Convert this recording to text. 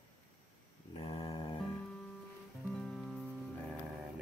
Nah.